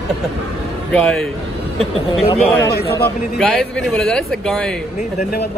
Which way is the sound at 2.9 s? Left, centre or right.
Centre.